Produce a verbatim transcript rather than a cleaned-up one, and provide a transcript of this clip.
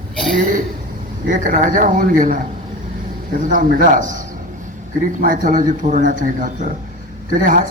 की एक राजा होऊन गेला, त्याचं नाव Midas. Greek mythology पुराणात सांगितलं होतं. त्याने हात.